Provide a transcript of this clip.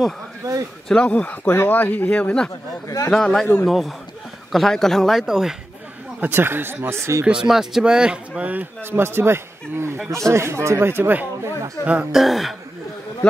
Chilang khu koi ho ahi he ve na. Chilang light lum no. Ka lhai, ka lhang lai tau he. Acha. Christmas chibai. Christmas chibai. Christmas chibai. Chibai, chibai.